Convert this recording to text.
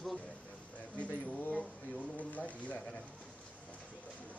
แต่พี่ไปอยู่นู่นหลายปีแล้วกันนะ